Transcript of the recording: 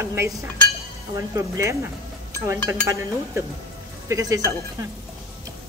Agmaysa. Awan problema. Awan panpanunutem. Kasi sa.